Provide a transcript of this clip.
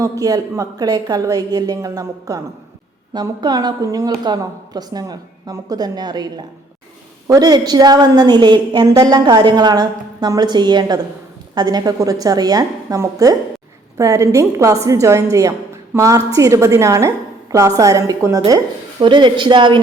നോക്കിയാൽ മക്കളേക്കാൾ വൈകല്യങ്ങൾ നമുക്കാണ്. നമുക്കാണോ കുഞ്ഞുങ്ങൾക്കാണോ പ്രശ്നങ്ങൾ? നമുക്ക് തന്നെ അറിയില്ല. ഒരു രക്ഷിതാവെന്ന നിലയിൽ എന്തെല്ലാം കാര്യങ്ങളാണ് നമ്മൾ ചെയ്യേണ്ടത്? അതിനൊക്കെ കുറിച്ചറിയാൻ നമുക്ക് പാരൻറ്റിംഗ് ക്ലാസ്സിൽ ജോയിൻ ചെയ്യാം. മാർച്ച് 20-നാണ് ക്ലാസ് ആരംഭിക്കുന്നത്. ഒരു രക്ഷിതാവിനെ.